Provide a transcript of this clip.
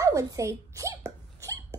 I would say cheap, cheap.